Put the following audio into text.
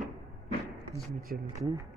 इसमें चलते हैं।